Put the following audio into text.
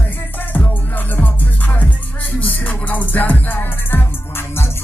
Low love, let my piss pray. She was here when I was down and out. Women I.